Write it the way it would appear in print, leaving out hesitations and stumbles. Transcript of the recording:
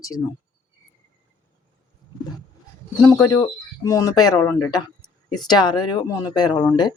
വെച്ചിരുന്നു. ഇത് നമുക്കൊരു 3 പേരോളുണ്ട് കേട്ടോ. ഈ സ്റ്റാർ ഒരു 3 പേരോളുണ്ട്.